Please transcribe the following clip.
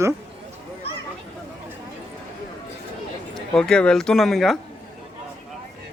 Okay, వెళ్తున్నాం ఇంకా.